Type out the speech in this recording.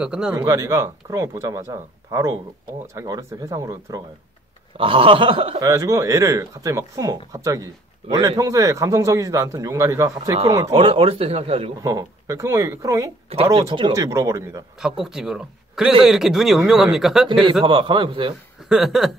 끝나는 용가리가 크롱을 보자마자 바로 자기 어렸을 때 회상으로 들어가요. 그래가지고 애를 갑자기 막 품어. 갑자기. 원래 평소에 감성적이지도 않던 용가리가 갑자기 크롱을 품어. 어렸을 때 생각해가지고. 크롱이 바로 젖꼭지 물어버립니다. 젖꼭지 물어. 그래서 이렇게 눈이 음영합니까? 근데 봐봐, 가만히 보세요.